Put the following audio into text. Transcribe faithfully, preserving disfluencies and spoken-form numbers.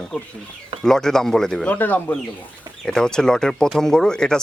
করছি। লটের দাম বলে দিবেন। লটের দাম বলে দেবো। এটা হচ্ছে লটের প্রথম গরু, এটা।